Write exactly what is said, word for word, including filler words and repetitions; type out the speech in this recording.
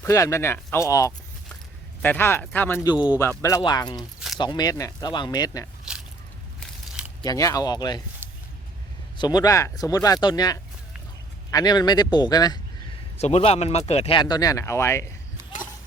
เพื่อนมันเนี่ยเอาออก แต่ถ้าถ้ามันอยู่แบบระหว่างสองเมตรเนี่ยระหว่างเมตรเนี่ย อย่างเงี้ยเอาออกเลย สมมุติว่าสมมุติว่าต้นเนี้ย อันเนี้ยมันไม่ได้ปลูกใช่ไหม สมมุติว่ามันมาเกิดแทนต้นเนี้ยนะเอาไว้